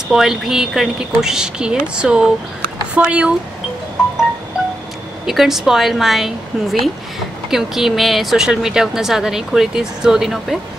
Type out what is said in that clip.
Spoil भी करने की कोशिश की है। So for you, you can spoil my movie, क्योंकि मैं सोशल मीडिया उतना ज़्यादा नहीं खोली थी इस 2 दिनों पे।